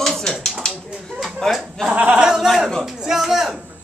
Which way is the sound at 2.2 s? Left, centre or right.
Centre.